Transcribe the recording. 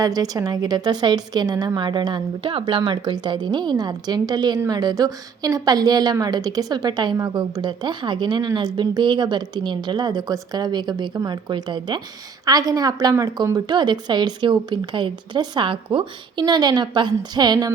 ಆದರೆ ಚೆನ್ನಾಗಿರುತ್ತೆ, ಸೈಡ್ಸ್ಗೆ ಏನಾನ ಮಾಡೋಣ ಅಂದ್ಬಿಟ್ಟು ಹಪ್ಳ ಮಾಡ್ಕೊಳ್ತಾ ಇದ್ದೀನಿ. ಇನ್ನು ಅರ್ಜೆಂಟಲ್ಲಿ ಏನು ಮಾಡೋದು, ಇನ್ನು ಪಲ್ಯ ಎಲ್ಲ ಮಾಡೋದಕ್ಕೆ ಸ್ವಲ್ಪ ಟೈಮ್ ಆಗೋಗ್ಬಿಡುತ್ತೆ. ಹಾಗೆಯೇ ನನ್ನ ಹಸ್ಬೆಂಡ್ ಬೇಗ ಬರ್ತೀನಿ ಅಂದ್ರಲ್ಲ, ಅದಕ್ಕೋಸ್ಕರ ಬೇಗ ಬೇಗ ಮಾಡ್ಕೊಳ್ತಾ ಇದ್ದೆ. ಹಾಗೆಯೇ ಹಪ್ಳ ಮಾಡ್ಕೊಂಬಿಟ್ಟು ಅದಕ್ಕೆ ಸೈಡ್ಸ್ಗೆ ಉಪ್ಪಿನಕಾಯಿ ಇದ್ದಿದ್ರೆ ಸಾಕು. ಇನ್ನೊಂದೇನಪ್ಪ ಅಂದರೆ ನಮ್ಮ.